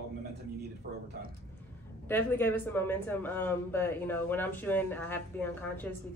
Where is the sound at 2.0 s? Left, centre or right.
Centre.